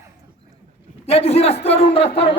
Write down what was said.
त्या दिवशी रस्त्यावरून रस्ता.